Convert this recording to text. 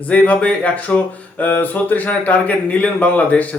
যেইভাবে 136 রানের টার্গেট নিলেন বাংলাদেশ,